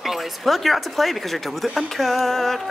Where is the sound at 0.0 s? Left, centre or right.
Centre.